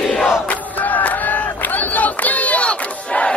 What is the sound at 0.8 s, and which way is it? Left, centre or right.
Crowd, left.